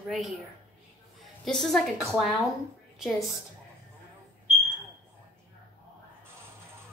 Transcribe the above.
Right here. This is like a clown, just.